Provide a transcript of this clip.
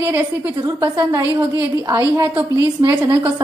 ये रेसिपी जरूर पसंद आई होगी। यदि आई है तो प्लीज मेरे चैनल को